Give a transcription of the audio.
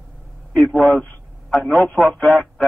It was, I know for a fact.